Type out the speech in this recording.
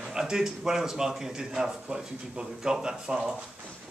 I did, when I was marking, I did have quite a few people who got that far.